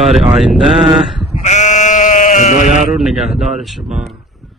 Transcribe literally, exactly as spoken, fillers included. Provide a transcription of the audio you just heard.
آینده. خدا یار و نگهدار شما.